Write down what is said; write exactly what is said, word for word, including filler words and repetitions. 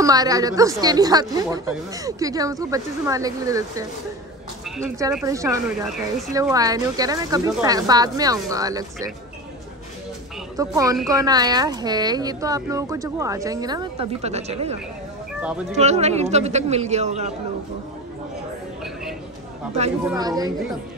हमारे आ जाते हैं, उसके नहीं आते, क्योंकि हम उसको बच्चे संभालने के लिए दे देते हैं, वो बेचारा परेशान हो जाता है, इसलिए वो आया नहीं। वो कह रहा है मैं कभी बाद में आऊँगा अलग से। तो कौन कौन आया है ये तो आप लोगों को जब वो आ जाएंगे ना मैं तभी पता चलेगा। थोड़ा थोड़ा हिंट तो अभी तक मिल गया होगा आप लोगों को, बाकी जब आ जाएंगे तब।